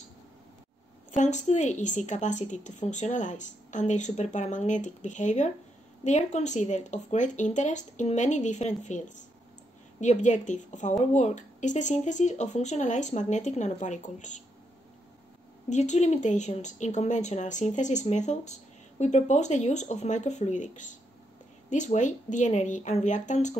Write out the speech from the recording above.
Thanks to their easy capacity to functionalize and their superparamagnetic behavior, they are considered of great interest in many different fields. The objective of our work is the synthesis of functionalized magnetic nanoparticles. Due to limitations in conventional synthesis methods, we propose the use of microfluidics. This way, the energy and reactants